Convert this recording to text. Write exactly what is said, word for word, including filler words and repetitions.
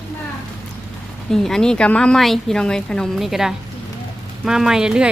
นี่อันนี้ก็มาใหม่พี่น้องเอ้ยขนมนี่ก็ได้ มาใหม่เรื่อยๆ